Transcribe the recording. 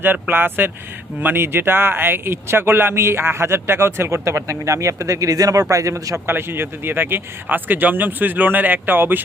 প্লাসের, মানে যেটা ইচ্ছা করলে আমি 1000 টাকাও সেল করতে পারতাম, কিন্তু আমি আপনাদেরকে রিজনেবল প্রাইসের মধ্যে সব কালেকশন যেহেতু দিয়ে থাকি। আজকে জমজম সুইচ লোনের একটা অবিশ্বাস্য।